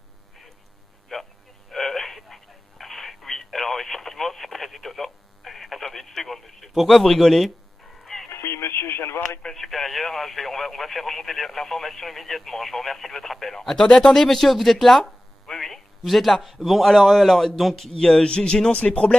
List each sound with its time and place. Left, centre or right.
1.1 s a sound: centre
6.9 s chicken: centre
8.3 s radio: left
9.6 s radio: centre
14.1 s speech: centre
18.2 s speech: left